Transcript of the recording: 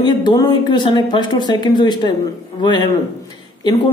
ये दोनों इक्वेशन है, फर्स्ट और सेकंड जो वो है, इनको।